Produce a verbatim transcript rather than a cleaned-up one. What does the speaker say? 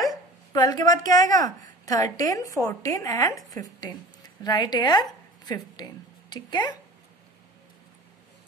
Twelve के बाद क्या आएगा? Thirteen, fourteen and fifteen. Write here fifteen. ठीक है।